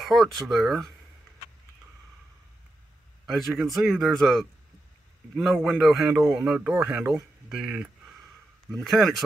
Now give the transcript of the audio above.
Parts there. As you can see, there's a no window handle, no door handle. The mechanics.